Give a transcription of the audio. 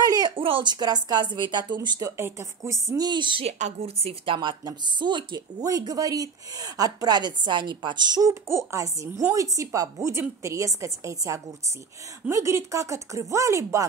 Далее Уралочка рассказывает о том, что это вкуснейшие огурцы в томатном соке. Ой, говорит, отправятся они под шубку, а зимой типа будем трескать эти огурцы. Мы, говорит, как открывали банку,